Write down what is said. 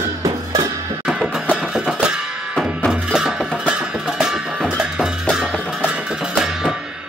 (no speech)